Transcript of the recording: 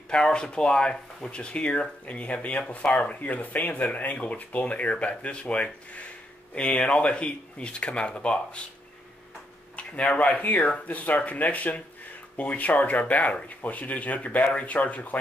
Power supply, which is here, and you have the amplifier over here, and the fan's at an angle, which is blowing the air back this way, and all that heat needs to come out of the box. Now right here, this is our connection where we charge our battery. What you do is you hook your battery charger